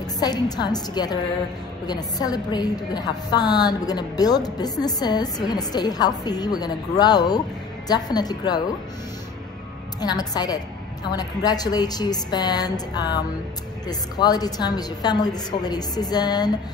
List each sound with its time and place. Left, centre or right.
0.2 s a woman's voice: centre
9.9 s a woman's voice: centre